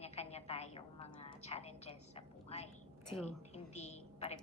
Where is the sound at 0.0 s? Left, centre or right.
Centre.